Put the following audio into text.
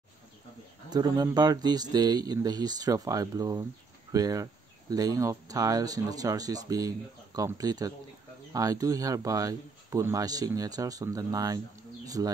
To remember this day in the history of Aibulon, where laying of tiles in the church is being completed, I do hereby put my signatures on the 9th July.